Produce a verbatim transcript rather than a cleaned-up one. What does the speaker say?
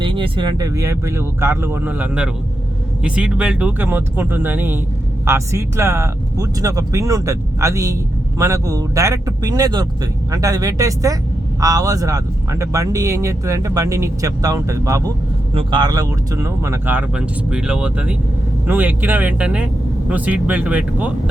ఏం చేసారంటే విఐపీలు కార్లు కొన్న వాళ్ళు అందరూ ఈ సీట్ బెల్ట్ ఊకే మొత్తుకుంటుందని ఆ సీట్ల కూర్చున్న ఒక పిన్ ఉంటుంది, అది మనకు డైరెక్ట్ పిన్నే దొరుకుతుంది. అంటే అది పెట్టేస్తే ఆ ఆవాజ్ రాదు. అంటే బండి ఏం చేస్తుంది అంటే బండి నీకు చెప్తా ఉంటుంది, బాబు నువ్వు కారులో కూర్చున్నావు, మన కారు మంచి స్పీడ్లో పోతుంది, నువ్వు ఎక్కిన వెంటనే నువ్వు సీట్ బెల్ట్ పెట్టుకో.